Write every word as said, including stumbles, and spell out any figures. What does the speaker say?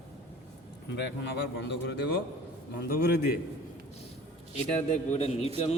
আমরা এখন আবার বন্ধ করে দেব। বন্ধ করে দিয়ে এটা দেখবো এটা নিউট্রাল।